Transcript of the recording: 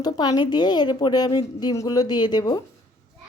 তো পানি দিয়ে এরপরে আমি ডিমগুলো দিয়ে দেব।